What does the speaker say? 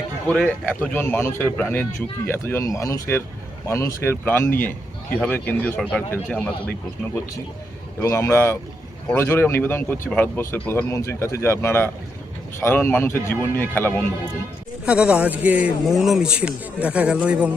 কি করে এতজন মানুষের প্রাণের ঝুঁকি, এতজন মানুষের প্রাণ নিয়ে কীভাবে কেন্দ্রীয় সরকার খেলছে, আমরা সেটাই প্রশ্ন করছি। এবং আমরা করজোরে নিবেদন করছি ভারতবর্ষের প্রধানমন্ত্রীর কাছে যে আপনারা সাধারণ মানুষের জীবন নিয়ে খেলা বন্ধ করুন। হ্যাঁ দাদা, আজকে মৌন মিছিল দেখা গেল এবং